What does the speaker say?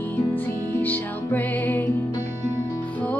He shall break.